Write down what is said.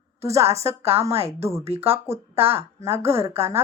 तुझं असं काम आहे, धोबी का कुत्ता ना घर का ना.